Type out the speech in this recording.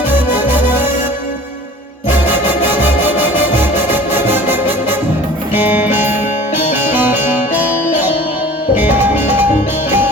(no speech)